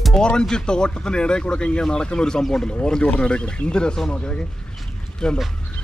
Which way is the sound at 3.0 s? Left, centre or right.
Left.